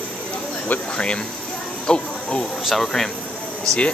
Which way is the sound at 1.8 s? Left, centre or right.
Centre.